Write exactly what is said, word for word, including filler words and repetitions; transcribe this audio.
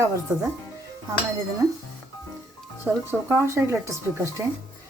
ಬರ್ತದೆ. ಆಮೇಲೆ ಇದನ್ನು ಸ್ವಲ್ಪ ಸಾವಕಾಶಾಗಿ ಲಟ್ಟಿಸ್ಬೇಕಷ್ಟೇ.